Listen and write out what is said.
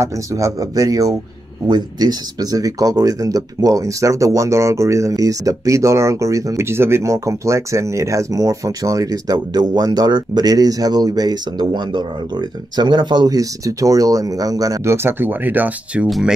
Happens to have a video with this specific algorithm. Well, instead of the $1 algorithm is the PDollar algorithm, which is a bit more complex and it has more functionalities than the $1, but it is heavily based on the $1 algorithm. So I'm gonna follow his tutorial and I'm gonna do exactly what he does to make